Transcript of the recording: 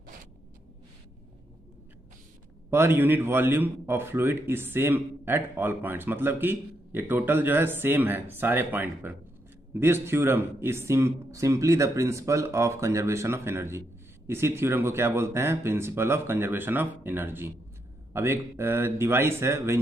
Per unit volume of fluid is same at all points, मतलब कि ये total जो है सेम है सारे पॉइंट पर। This theorem is simply the principle of conservation of energy. इसी थ्योरम को क्या बोलते हैं? Principle of conservation of energy. अब एक डिवाइस है।